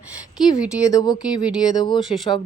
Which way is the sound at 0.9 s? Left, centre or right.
Centre.